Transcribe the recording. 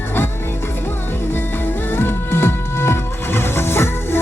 I just wanna know.